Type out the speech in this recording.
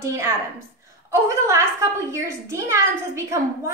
Dean Adams. Over the last couple years, Dean Adams has become